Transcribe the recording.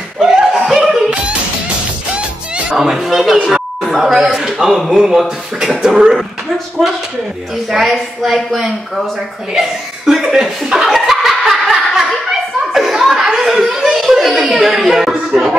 I'm a moonwalk the fuck out the room. Next question. Yeah, do you guys like when girls are clean? Look at that. Leave my socks alone. I was cleaning.